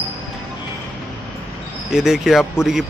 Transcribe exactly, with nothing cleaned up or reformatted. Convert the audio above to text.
ये देखिए आप पूरी की।